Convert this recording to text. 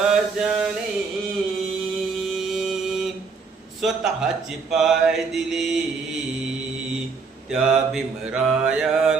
राजाने स्वतःचे पाय दिले त्या भीमरायाला.